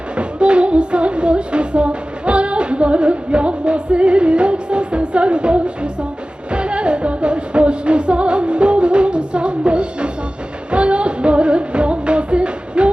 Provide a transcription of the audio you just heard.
Dolu musan boş musan? Ayakların yanmasın yoksa sen sarhoş musan? Hele dadaş hoş musan? Dolu musan boş musan? Ayakların yanmasın.